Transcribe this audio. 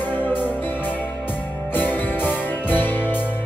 (no speech)